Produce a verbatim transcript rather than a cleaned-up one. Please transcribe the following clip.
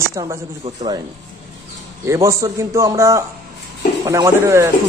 আমরা কিছু করতে পারিনি। এবছর কিন্তু আমরা মানে আমাদের খুব।